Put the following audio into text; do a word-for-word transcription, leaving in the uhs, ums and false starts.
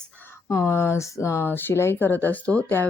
शिलाई करत असतो त्या.